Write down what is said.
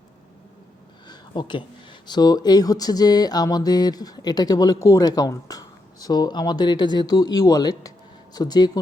ওকে, so এই হচ্ছে যে আমাদের এটাকে বলে core account. So আমাদের এটা যেহেতু ই ওয়ালেট, সো যে কোনো